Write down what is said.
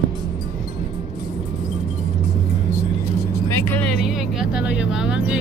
Ve que le dije que hasta lo llevaban.